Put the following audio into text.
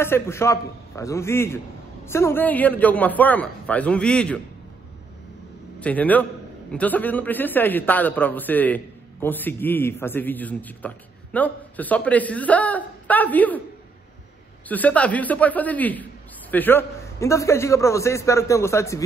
Sair pro shopping? Faz um vídeo. Você não ganha dinheiro de alguma forma? Faz um vídeo. Você entendeu? Então sua vida não precisa ser agitada pra você conseguir fazer vídeos no TikTok. Não, você só precisa estar vivo. Se você tá vivo, você pode fazer vídeo. Fechou? Então fica a dica pra vocês, espero que tenham gostado desse vídeo.